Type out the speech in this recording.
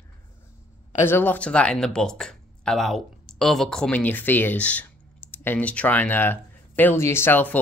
There's a lot of that in the book about overcoming your fears and just trying to build yourself up.